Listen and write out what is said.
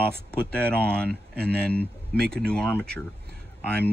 Off, put that on, and then make a new armature. I'm